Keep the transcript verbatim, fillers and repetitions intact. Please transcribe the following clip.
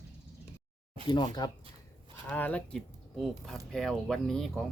พี่น้องครับ ภารกิจปลูกผักแพรววันนี้ของ